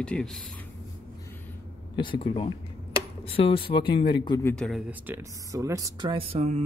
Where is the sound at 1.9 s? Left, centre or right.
Centre.